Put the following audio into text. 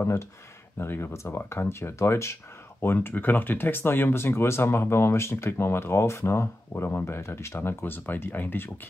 In der Regel wird es aber erkannt hier Deutsch. Und wir können auch den Text noch hier ein bisschen größer machen, wenn wir möchten. Klicken wir mal drauf, ne? Oder man behält halt die Standardgröße bei, die eigentlich okay